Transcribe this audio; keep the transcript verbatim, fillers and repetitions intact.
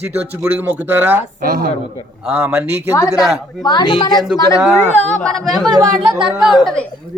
ఇటు వచ్చి గుడికి మొక్కుతారా? ఆ, మరి నీకెందుకురా? వాళ్ళు మన- మన నీకెందుకురా? గుళ్ళో, మన వేములవాడలో దర్గా ఉంటది.